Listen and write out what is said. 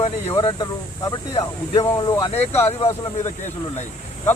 అని ఎవరంటారు? కాబట్టి ఉద్యమంలో అనేక ఆదివాసుల మీద కేసులు ఉన్నాయి.